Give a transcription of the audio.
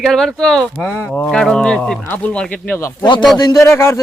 কারবার তো। হ্যাঁ। কারণ নিয়ে এসেছি, আবুল মার্কেট নিয়ে যাম। কতদিন ধরে কাটছে?